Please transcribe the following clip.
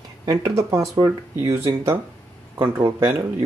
Enter the password using the control panel.